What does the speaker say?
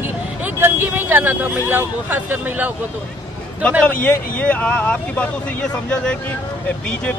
एक गंगी में ही जाना था महिलाओं को, खासकर महिलाओं को। तो मतलब ये आपकी बातों से ये समझा जाए कि बीजेपी।